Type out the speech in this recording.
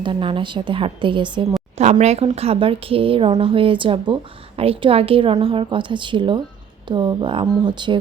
তার নানার সাথে হাঁটতে গেছে। তো আমরা এখন খাবার খেয়ে রওনা হয়ে যাব। আর একটু আগেই রওনা হওয়ার কথা ছিল, তো আম্মু হচ্ছে।